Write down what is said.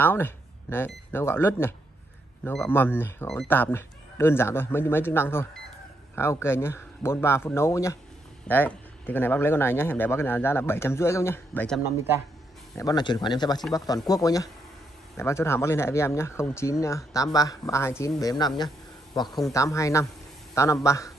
Này, đấy, nấu gạo lứt này, nấu gạo mầm này, gạo tạp này, đơn giản thôi, mấy mấy chức năng thôi, khá ok nhé. 43 phút nấu nhé. Đấy, thì con này bác lấy con này nhé, em để bác cái này giá là 750 không nhé, 750k. Đấy, bác nào chuyển khoản em sẽ bác ship bác toàn quốc thôi nhé. Đấy, bác chốt hàng bác liên hệ với em nhé, 0983 329 745 nhé, hoặc 0825 853.